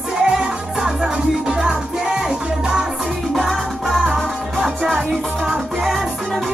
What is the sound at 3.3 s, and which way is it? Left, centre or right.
Music, centre.